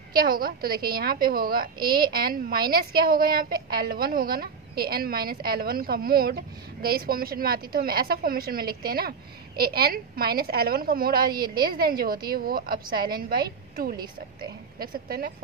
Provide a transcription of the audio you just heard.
क्या होगा, तो देखिए यहाँ पे होगा A N minus क्या होगा, यहाँ पे L1 होगा ना, A N minus L1 का मोड अगर इस फॉर्मेशन में आती तो हम ऐसा फॉर्मेशन में लिखते हैं ना, A N minus L1 का मोड और ये लेस देन जो होती है वो एप्सिलॉन बाई 2 लिख सकते हैं, लिख सकते हैं ना।